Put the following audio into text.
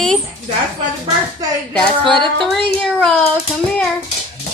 That's for the birthday girl. That's for the 3-year-old. Come here.